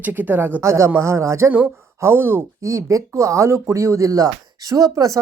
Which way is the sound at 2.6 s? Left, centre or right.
Right.